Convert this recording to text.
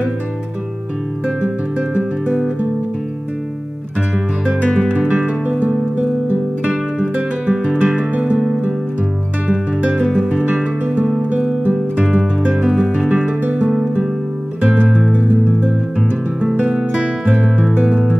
(no speech)